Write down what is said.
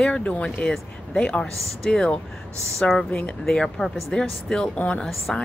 They're doing is they are still serving their purpose. They're still on assignment.